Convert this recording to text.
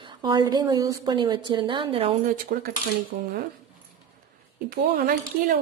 Already நம்ம use பண்ணி வச்சுருந்தா அந்த ரவுண்ட் வச்சு கூட கட் பண்ணிக்கோங்க. இப்போது ஆனால் கீழே.